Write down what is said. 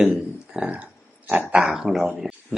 อัตตาของเราเนี่ย